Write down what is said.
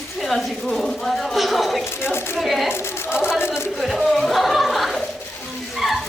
해가지고. 맞아 맞아. 귀여워. 그러게. 사진도 찍고 이래.